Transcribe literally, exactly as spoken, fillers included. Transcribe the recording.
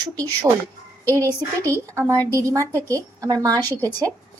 শোল। এই রেসিপিটি আমার দিদিমার থেকে আমার মা শিখেছে।